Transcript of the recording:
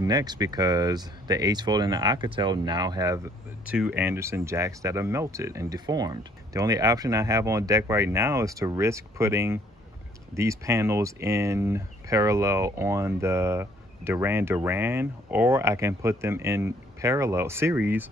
Next, because the H-Fold and the Oukitel now have two Anderson jacks that are melted and deformed. The only option I have on deck right now is to risk putting these panels in parallel on the Duran Duran, or I can put them in parallel series.